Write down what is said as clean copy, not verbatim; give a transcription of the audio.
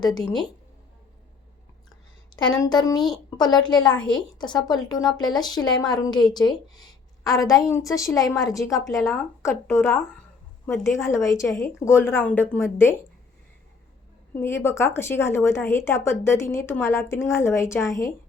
पद्धतीने. त्यानंतर मी पलटलेला आहे, तसा पलटून आपल्याला शिलाई मारून घ्यायचे. अर्धा इंच शिलाई मार्जिन आपल्याला कटोरामध्ये घालवायचे आहे, गोल राऊंडअपमध्ये. मी बघा कशी घालवत आहे, त्या पद्धतीने तुम्हाला पिन घालवायचे आहे.